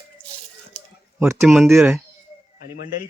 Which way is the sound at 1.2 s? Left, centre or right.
Centre.